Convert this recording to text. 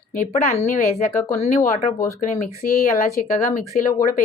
ఇప్పుడు అన్నీ వేసాక కొన్ని వాటర్ పోసుకుని మిక్సీ ఎలా చిక్కగా మిక్సీలో కూడా.